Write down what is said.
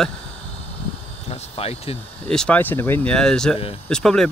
That's fighting. It's fighting the wind, yeah. There's probably